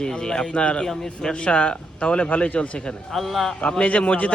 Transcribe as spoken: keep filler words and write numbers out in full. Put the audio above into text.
জি জি, আপনার ব্যবসা তাহলে ভালোই চলছে এখানে। আল্লাহ। আপনি এই যে মসজিদের।